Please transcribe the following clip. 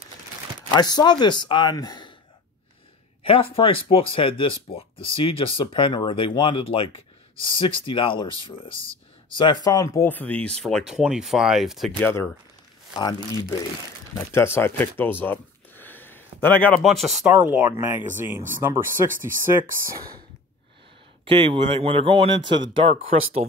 I saw this on Half Price Books had this book, The Siege of Serpentera. They wanted like $60 for this. So I found both of these for like $25 together on eBay. That's how I picked those up. Then I got a bunch of Starlog magazines, number 66. Okay, when they're going into the Dark Crystal,